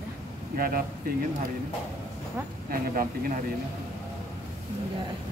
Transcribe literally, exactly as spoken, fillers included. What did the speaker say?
Nggak ada pingin hari ini? Hah? Yang ngedampingin hari ini? Enggak.